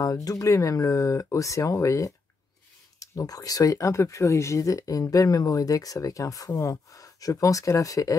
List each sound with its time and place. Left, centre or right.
0.0 s speech: left
5.1 s speech: left